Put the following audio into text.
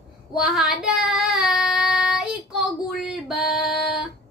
Wa hadaiqa gulba.